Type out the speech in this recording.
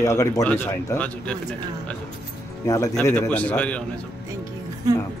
अगाडि बढ्ने छ होइन त? हजुर, डेफिनेटली, हजुर। यहाँलाई धेरै धेरै धन्यवाद। गरिरहनेछौँ। Thank you.